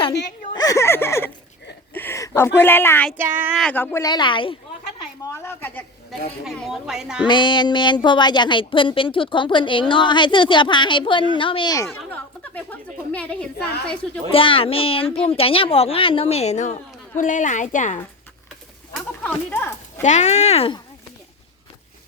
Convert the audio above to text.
ขอบคุณหลาย ๆ จ้า ขอบคุณหลาย ว่าขั้นไห้หมอแล้วก็จะได้ให้หมอไปนะ ๆ แมนแมนเพราะว่าอยากให้เพิ่นเป็นชุดของเพิ่นเองเนาะให้ซื้อเสื้อผ้าให้เพิ่นเนาะแม่ เอาดอกมันก็เป็นความสุขของแม่ได้เห็นสร้างใส่ชุดเจ้าของ จ้าแมนภูมิใจยามออกงานเนาะแม่เนาะขอบคุณหลาย ๆ จ้า เอากับเขานี่เด้อ จ้า